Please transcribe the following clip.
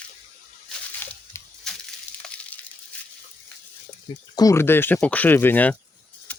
Kurde, jeszcze pokrzywy, nie?